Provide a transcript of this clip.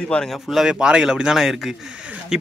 பாருங்க, ஃபுல்லாகவே பாறைகள் அப்படி தானே இருக்குது.